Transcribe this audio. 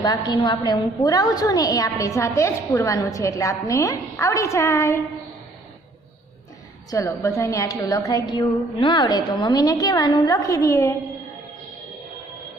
બાકીનું આપણે હું પુરાવું છું ને એ આપણે જાતે જ પૂરવાનું છે, એટલે આપને આવડી જાય. ચલો, બધાને આટલું લખાઈ ગયું. ન આવડે તો મમ્મીને કહેવાનું, લખી દઈએ.